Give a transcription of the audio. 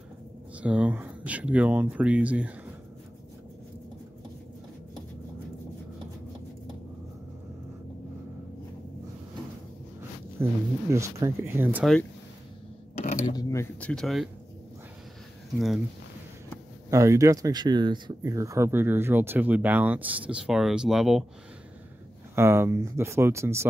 So it should go on pretty easy. And just crank it hand tight. Don't need to make it too tight. And then you do have to make sure your carburetor is relatively balanced as far as level. The floats inside.